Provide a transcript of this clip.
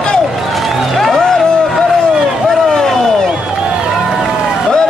Pero.